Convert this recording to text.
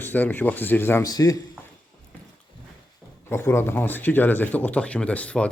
Göstərim ki, bax zirzəmisi. Bax burada hansı ki gələcəkdə otaq kimi də istifadə.